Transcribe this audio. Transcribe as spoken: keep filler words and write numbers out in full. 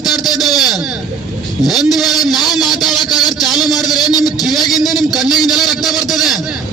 ಮಾತಾಡ್ತಾ ಇದ್ದೇವೆ. ಒಂದ್ ವೇಳೆ ನಾವು ಮಾತಾಡಕ್ಕಾಗ ಚಾಲು ಮಾಡಿದ್ರೆ ನಿಮ್ ಕಿವಿಯಾಗಿಂದ, ನಿಮ್ ಕಣ್ಣಾಗಿಂದೆಲ್ಲ ರಕ್ತ ಬರ್ತದೆ.